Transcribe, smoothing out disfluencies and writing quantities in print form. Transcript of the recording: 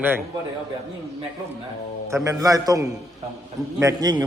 แรง ผมบ่ได้เอาแบบยิงแม็กลมนะ ถ้าแม่นไล่ตรง ครับ แม็กยิง